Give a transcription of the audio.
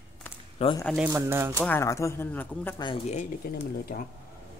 Rồi anh em mình có hai loại thôi nên là cũng rất là dễ để cho anh em mình lựa chọn.